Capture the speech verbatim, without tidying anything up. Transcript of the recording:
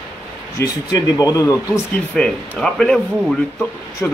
Je soutiens Debordo dans tout ce qu'il fait. Rappelez-vous, le temps, chose.